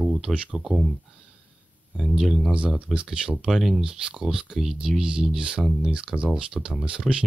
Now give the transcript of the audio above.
Ru.com неделю назад выскочил парень с Псковской дивизии десантной и сказал, что там и срочник.